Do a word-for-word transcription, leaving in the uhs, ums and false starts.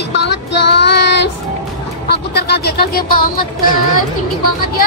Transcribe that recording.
Banget guys. Aku terkaget-kaget banget guys. Tinggi banget ya.